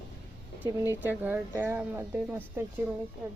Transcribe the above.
चिमणीच्या घरट्यामध्ये मस्त चिमणी.